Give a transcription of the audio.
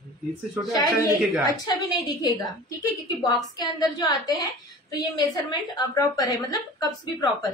इससे छोटे अच्छा नहीं दिखेगा। अच्छा भी नहीं दिखेगा, ठीक है, क्योंकि बॉक्स के अंदर जो आते हैं तो ये मेजरमेंट प्रॉपर है, मतलब कप्स भी प्रॉपर।